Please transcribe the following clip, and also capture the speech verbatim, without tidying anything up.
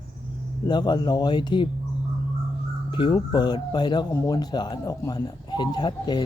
แล้วก็รอยที่ ผิวเปิดไปแล้วก็มวลสารออกมานะเห็นชัดเจน